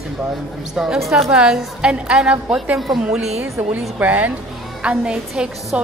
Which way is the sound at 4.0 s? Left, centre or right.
Right.